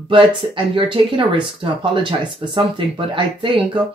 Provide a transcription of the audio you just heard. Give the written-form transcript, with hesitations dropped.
And you're taking a risk to apologize for something, but I think